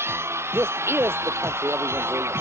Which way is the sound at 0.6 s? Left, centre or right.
Right.